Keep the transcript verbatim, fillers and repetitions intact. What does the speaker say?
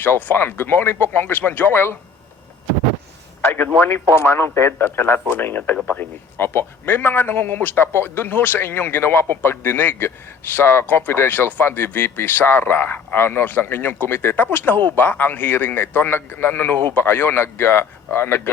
Fund. Good morning po, Congressman Joel. Ay, good morning po, Manong Ted, at sa lahat po ng inyong tagapakinig. Opo. May mga nangungumusta po dun ho sa inyong ginawa pong pagdinig sa Confidential Fund ni V P Sara, ano, ng inyong komite. Tapos na ho ba ang hearing na ito? Nag, na, ano ho ba kayo? Nag, ah, ah, nag